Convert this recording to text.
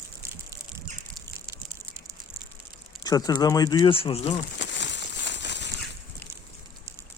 Çatırdamayı duyuyorsunuz değil mi?